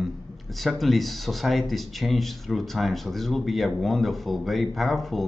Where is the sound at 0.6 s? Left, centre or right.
Centre.